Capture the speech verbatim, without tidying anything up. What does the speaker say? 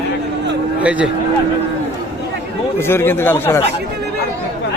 এই যে প্রচুর কিন্তু কালেকশন আছে।